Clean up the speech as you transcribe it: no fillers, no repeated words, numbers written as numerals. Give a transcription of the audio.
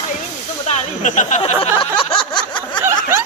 还有你这么大力气。